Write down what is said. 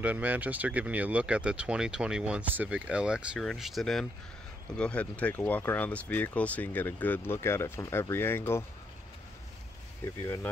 In Manchester, giving you a look at the 2021 Civic LX you're interested in. We'll go ahead and take a walk around this vehicle so you can get a good look at it from every angle. Give you a